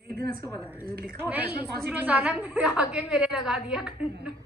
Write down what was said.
एक दिन इसको पता लिखा होता है इसमें कौन सी रोजाना आके मेरे लगा दिया करना।